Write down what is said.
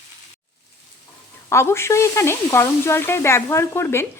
অবশ্যই এখানে গরম জলটাই ব্যবহার করবেন।